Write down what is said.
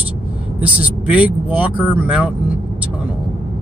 This is Big Walker Mountain Tunnel.